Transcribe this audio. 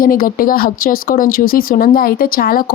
గట్టిగా హగ్ చేసుకోవడం చూసి సునంద అయితే చాలా.